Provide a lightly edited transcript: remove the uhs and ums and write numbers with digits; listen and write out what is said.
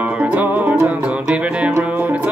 It's hard times on Beaver Dam Road. It's